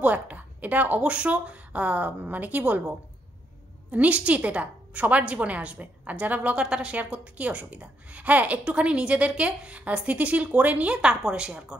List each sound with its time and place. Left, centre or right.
0.0 s a woman's voice: right
3.9 s a woman's voice: right